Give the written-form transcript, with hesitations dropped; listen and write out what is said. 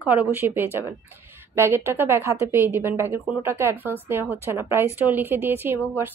ঘরে বসেই পেয়ে যাবেন। ব্যাগের টাকা ব্যাগ হাতে পেয়ে দিবেন, ব্যাগের কোনো টাকা অ্যাডভান্স নেওয়া হচ্ছে না। প্রাইসটাও লিখে দিয়েছি, এবং।